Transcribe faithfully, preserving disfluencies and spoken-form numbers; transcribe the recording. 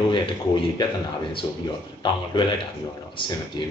တို့ရဲ့တကိုယ်ရေပြဿနာပဲဆိုပြီးတော့တာဝန်လွှဲလိုက်တာမျိုးကတော့အဆင်မပြေ။